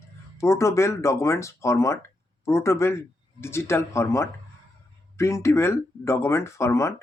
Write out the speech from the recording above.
Portable documents format, portable digital format, printable document format.